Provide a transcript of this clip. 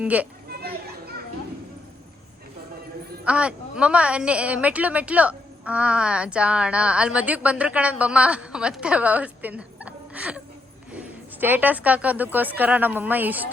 ಹಿಂಗೆ. ಮಮ್ಮ, ಮೆಟ್ಲು ಮೆಟ್ಲು. ಜಾಣ ಅಲ್ಲಿ ಮಧ್ಯಕ್ಕೆ ಬಂದ್ರು ಕಣದ್ ಬಮ್ಮ. ಮತ್ತೆ ವಾಪಸ್ತಿನ ಸ್ಟೇಟಸ್ ಹಾಕೋದಕ್ಕೋಸ್ಕರ ನಮ್ಮಮ್ಮ ಇಷ್ಟು.